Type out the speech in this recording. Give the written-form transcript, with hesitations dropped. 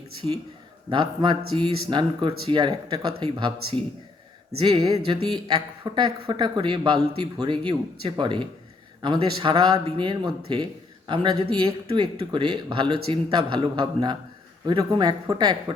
দেখছি, দাঁত মাজছি, স্নান করছি, আর একটা কথাই ভাবছি যে যদি এক ফোঁটা এক ফোঁটা করে বালতি ভরে গিয়ে উপচে পড়ে, আমাদের সারা দিনের মধ্যে আমরা যদি একটু একটু করে ভালো চিন্তা, ভালো ভাবনা, ওই রকম এক ফোঁটা এক ফোঁটা।